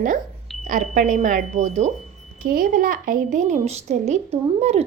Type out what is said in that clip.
ಅರ್ಪಣೆ ಮಾಡ್ಬೋದು. ಕೇವಲ 5 ನಿಮಿಷದಲ್ಲಿ ತುಂಬ.